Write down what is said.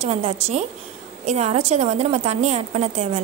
வந்தாச்சு. இதை அரைச்சதை வந்து நம்ம தண்ணி ஆட் பண்ண தேவையில்லை.